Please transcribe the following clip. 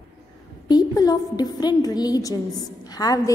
People of different religions have